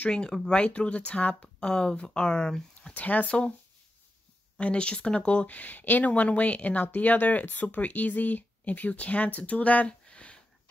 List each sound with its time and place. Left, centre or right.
0.1 s speech: left
0.6 s speech: left
1.6 s speech: left
2.9 s speech: left
4.6 s speech: left
5.6 s speech: left
10.0 s a sound: left